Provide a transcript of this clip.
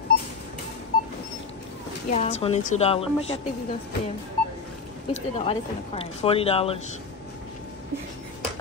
Yeah. $22. How much I think we gonna spend? We still got all this in the cart. $40.